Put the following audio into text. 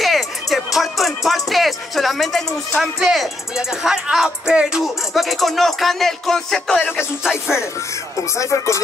Te parto en partes, solamente en un sample. Voy a viajar a Perú para que conozcan el concepto de lo que es un cypher. Un cypher con